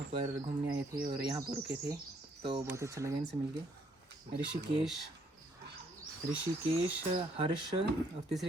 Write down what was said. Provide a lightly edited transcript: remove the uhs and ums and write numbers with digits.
पर घूमने आए थे और यहाँ पर रुके थे, तो बहुत अच्छा लगा इनसे मिलके। ऋषिकेश, हर्ष और तीसरे।